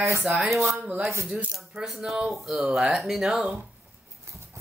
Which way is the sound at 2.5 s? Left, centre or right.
Centre.